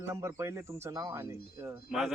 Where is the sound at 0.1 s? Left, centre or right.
Centre.